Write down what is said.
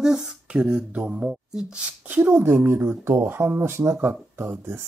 ですけれども、1キロで見ると反応しなかったです。